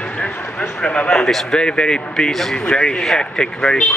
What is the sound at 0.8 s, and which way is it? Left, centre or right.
Speech, centre.